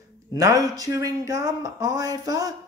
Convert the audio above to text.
No chewing gum either?